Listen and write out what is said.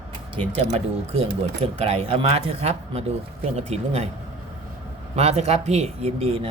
เห็นจะมาดูเครื่องบวชเครื่องไกลเอามาเถอะครับ มาดูเครื่องกฐินยังไง มาเถอะครับพี่ยินดีนะ